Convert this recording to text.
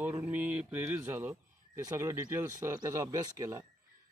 वरून मी प्रेरित झालो. ते सगळं डिटेल्स त्याचा अभ्यास केला.